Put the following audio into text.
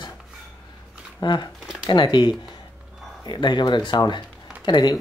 Cái này thì đây, cái đằng sau này, cái này thì.